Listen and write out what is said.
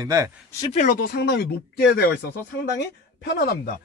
C필러도 상당히 높게 되어 있어서 상당히 편안합니다.